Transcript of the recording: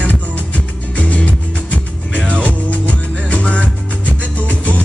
Me ahogo en el mar de tu.